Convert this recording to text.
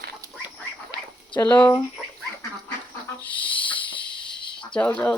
Chalo. Jao, jao.